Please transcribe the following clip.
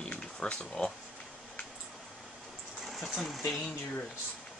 You, first of all. That's dangerous.